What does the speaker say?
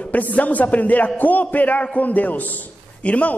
Precisamos aprender a cooperar com Deus. Irmãos,